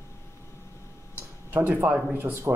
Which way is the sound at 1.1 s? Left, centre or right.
Right.